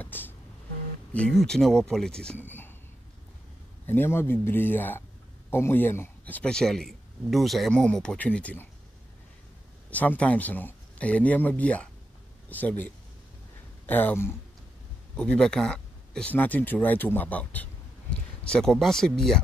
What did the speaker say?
Yɛ youth no ɛwɔ politics no mu no, nneɛma bebree a wɔyɛ no, especially those a yɛma wɔn opportunity no, sometimes no ɛyɛ nneɛma bi a sɛbi obi bɛka it's nothing to write home about. Sɛ kɔba sɛ bi a.